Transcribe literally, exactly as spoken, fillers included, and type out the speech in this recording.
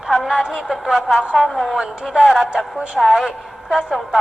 ทำหน้าที่เป็นตัวเพาะข้อมูลที่ได้รับจากผู้ใช้ เพื่อส่งต่อ